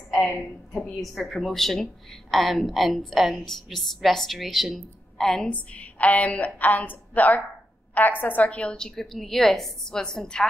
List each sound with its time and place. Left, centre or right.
0.7 s a woman's voice: centre
5.5 s a woman's voice: left